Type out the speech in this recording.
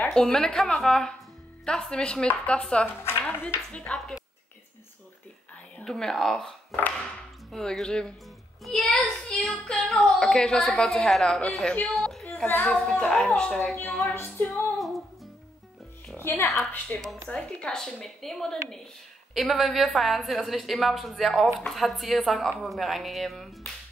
Und meine Kamera. Das nehme ich mit, das da. Ja, wird abge... Du gehst mir so auf die Eier. Du mir auch. Was hat er geschrieben? Yes, you can hold. Okay, just about to head out, okay. Kannst du das bitte einstecken? Hier eine Abstimmung. Soll ich die Tasche mitnehmen oder nicht? Immer wenn wir feiern sind, also nicht immer, aber schon sehr oft, hat sie ihre Sachen auch immer mir reingegeben.